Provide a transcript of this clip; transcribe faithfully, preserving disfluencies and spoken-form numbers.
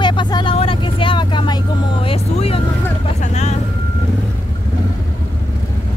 Puede pasar la hora que sea, cama, y como es suyo, no, no le pasa nada.